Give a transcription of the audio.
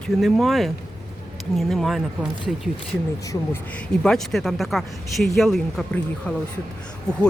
Немає. Ні, немає на пуансетію ціни чомусь. І бачите, там така ще й ялинка приїхала ось от в.